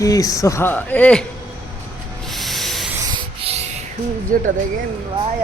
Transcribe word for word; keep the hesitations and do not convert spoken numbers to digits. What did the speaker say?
কি সোহা, এ সূর্যটা দেখেন ভাই।